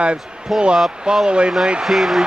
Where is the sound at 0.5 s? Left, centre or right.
Centre.